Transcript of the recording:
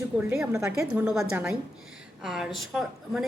করলেই আমরা তাকে ধন্যবাদ জানাই। আর মানে।